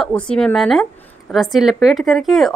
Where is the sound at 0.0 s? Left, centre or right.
Centre.